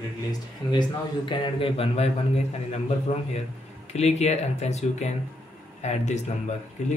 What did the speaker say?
List. And guys, now you can add guys one by one guys any number from here. Click here and friends, you can add this number. Click.